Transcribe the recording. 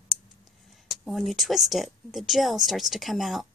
When you twist it, the gel starts to come out.